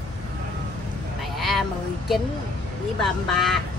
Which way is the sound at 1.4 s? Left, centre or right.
Centre.